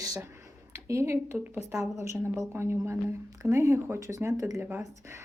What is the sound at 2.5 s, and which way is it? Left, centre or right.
Speech, right.